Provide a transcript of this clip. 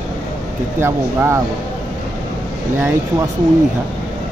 Que este abogado le ha hecho a su hija.